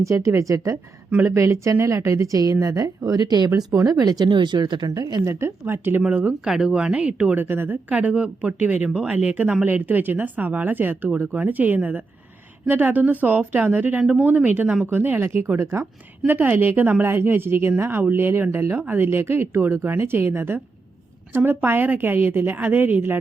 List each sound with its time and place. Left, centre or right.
0.0 s a woman's voice: right
1.2 s speech: right
5.2 s speech: right
6.4 s speech: centre
7.3 s speech: right
7.9 s speech: right
16.2 s speech: right